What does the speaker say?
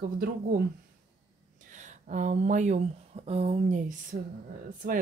В другом моем, у меня есть своя.